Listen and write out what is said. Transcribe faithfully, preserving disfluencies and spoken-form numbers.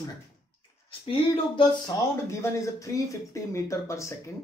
Speed of the sound given is three fifty meter per second.